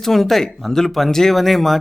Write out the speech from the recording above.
ఉంటాయి. మందులు పనిచేయవనే మాట.